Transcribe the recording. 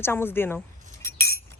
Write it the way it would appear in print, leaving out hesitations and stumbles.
চামচ দিয়ে নাও।